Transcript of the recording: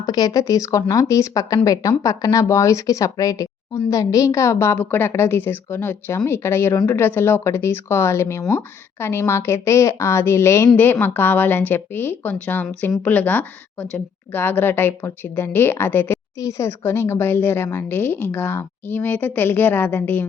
పాపకైతే తీసుకుంటున్నాం. తీసి పక్కన పెట్టాం. పక్కన బాయ్స్కి సెపరేట్ ఉందండి. ఇంకా బాబుకి కూడా అక్కడ తీసేసుకొని వచ్చాము. ఇక్కడ ఈ 2 డ్రెస్సుల్లో ఒకటి తీసుకోవాలి మేము. కానీ మాకైతే అది లేనిదే మాకు కావాలని చెప్పి కొంచెం సింపుల్గా కొంచెం గాగ్రా టైప్ వచ్చిద్దండి. అదైతే తీసేసుకొని ఇంక బయలుదేరామండి. ఇంకా ఈమె తెలుగే రాదండి.